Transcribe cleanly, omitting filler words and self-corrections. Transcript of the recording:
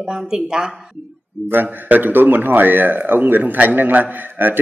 Bàn tỉnh ta. Vâng, chúng tôi muốn hỏi ông Nguyễn Hồng Thanh rằng là.